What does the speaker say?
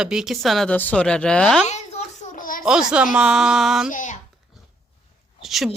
Tabii ki sana da sorarım. En zor soruları O sor. zaman Hepsini şey yap. Şu.